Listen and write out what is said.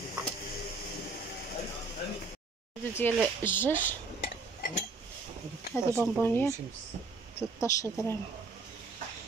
هادو ديال الدجاج، هادي bonbonnière 13 درهم.